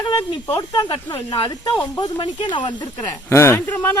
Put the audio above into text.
நீ போட்டு தான் கட்டணும். நான் அதுக்கு தான் 9 மணிக்கே நான் வந்திருக்கிறேன். சாயந்தரமான.